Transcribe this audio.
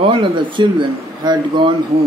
All other children had gone home.